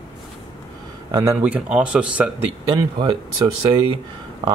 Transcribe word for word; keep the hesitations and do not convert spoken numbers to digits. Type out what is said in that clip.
And then we can also set the input. So say